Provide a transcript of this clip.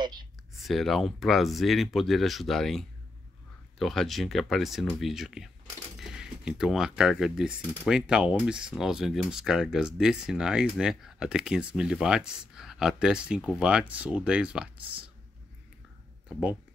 Será um prazer em poder ajudar, hein? Tem o radinho que apareceu no vídeo aqui. Então a carga de 50 ohms, nós vendemos cargas de sinais, né? Até 500 miliwatts, até 5 watts ou 10 watts. Tá bom?